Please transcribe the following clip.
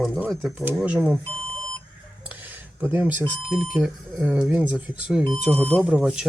Давайте положимо. Подивимося, скільки він зафіксує від цього добрива.